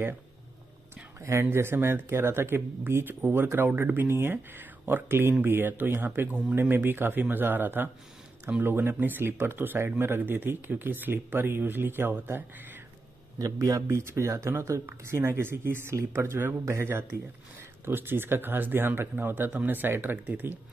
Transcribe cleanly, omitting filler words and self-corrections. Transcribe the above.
है। एंड जैसे मैं कह रहा था कि बीच ओवर क्राउडेड भी नहीं है और क्लीन भी है, तो यहाँ पे घूमने में भी काफ़ी मज़ा आ रहा था। हम लोगों ने अपनी स्लीपर तो साइड में रख दी थी, क्योंकि स्लीपर यूजली क्या होता है, जब भी आप बीच पे जाते हो ना तो किसी ना किसी की स्लीपर जो है वो बह जाती है, तो उस चीज़ का खास ध्यान रखना होता है, तो हमने साइड रख दी थी।